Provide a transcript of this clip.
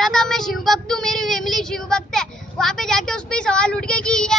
था मैं शिव भक्त हूँ, मेरी फैमिली शिव भक्त है, वहाँ पे जाके उस पर सवाल उठ गए कि ये।